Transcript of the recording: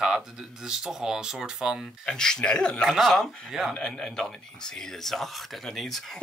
Gaat. Dat is toch wel een soort van... En snel en langzaam. Ja. En dan ineens heel zacht en ineens...